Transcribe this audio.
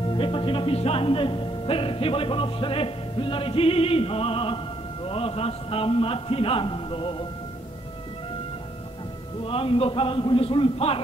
E faceva Jeanne perché vuole conoscere la regina cosa sta macchinando. Quando cala il buio sul parco.